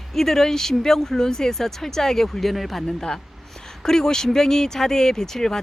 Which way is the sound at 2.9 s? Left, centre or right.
Left.